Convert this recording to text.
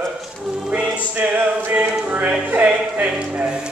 We'd still be praying.